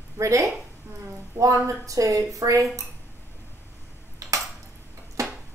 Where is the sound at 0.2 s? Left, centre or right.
Right.